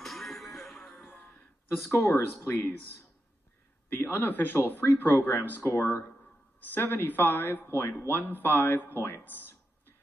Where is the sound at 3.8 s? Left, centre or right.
Left.